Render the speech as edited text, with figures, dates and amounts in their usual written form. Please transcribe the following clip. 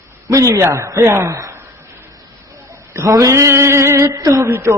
မွေးနီဗျာ။ ဘုရား။ တော်ပြီ တော်ပြီ တော်